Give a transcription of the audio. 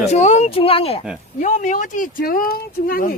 정중앙에 요 묘지 정중앙에.